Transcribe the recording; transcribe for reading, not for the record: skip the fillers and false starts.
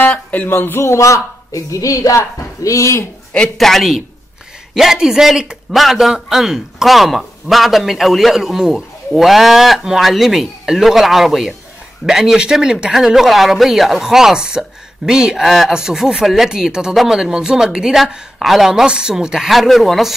المنظومة الجديدة للتعليم. يأتي ذلك بعد أن قام بعضا من أولياء الأمور ومعلمي اللغة العربية بأن يشتمل امتحان اللغة العربية الخاص بالصفوف التي تتضمن المنظومة الجديدة على نص متحرر ونص.